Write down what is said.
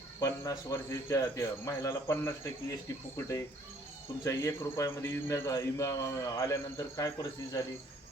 50 वर्षाच्या त्या महिलाला 50% ST फुकट आहे. तुमच्या 1 रुपयामध्ये विमा आल्यानंतर काय परिस्थिती झाली?